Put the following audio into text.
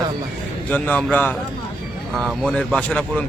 জন্য আমরা মনের বাসনা পূরণ।